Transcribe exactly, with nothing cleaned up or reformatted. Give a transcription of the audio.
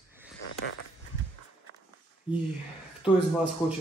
И кто из вас хочет